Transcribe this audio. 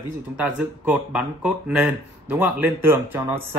Ví dụ chúng ta dựng cột bắn cốt nền, đúng không ạ, lên tường cho nó.